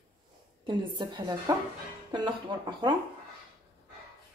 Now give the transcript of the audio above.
كنهزها بحال هكا، كناخذ ورقة أخرى.